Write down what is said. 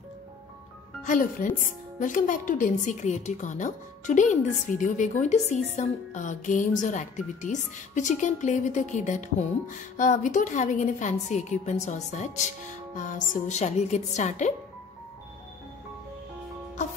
Hello friends, welcome back to Dency Creative Corner. Today in this video we are going to see some games or activities which you can play with your kid at home without having any fancy equipments or such. So shall we get started? Our